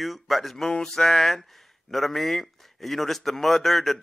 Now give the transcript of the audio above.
About this moon sign. You know what I mean? And you know, this the mother, the